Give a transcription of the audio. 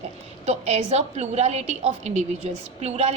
तो as a plurality of individuals.